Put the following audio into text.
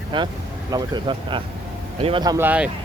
ฮะเรามาถืออ่ะอันนี้มาทำอะไร